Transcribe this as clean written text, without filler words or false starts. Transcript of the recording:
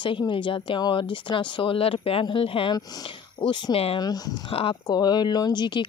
सही मिल जाते हैं। और जिस तरह सोलर पैनल हैं उसमें आपको लौंजी की।